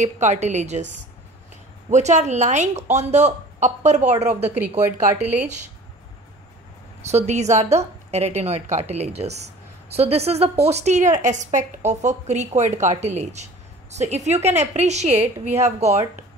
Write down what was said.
Cartilages which are lying on the upper border of the cricoid cartilage. So these are the arytenoid cartilages. So this is the posterior aspect of a cricoid cartilage. So if you can appreciate, we have got